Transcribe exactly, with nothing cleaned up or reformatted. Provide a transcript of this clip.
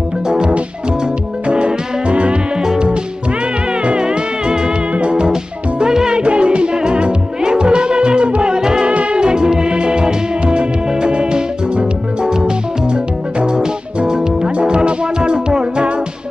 An ye tɔlɔbɔlalu fo la.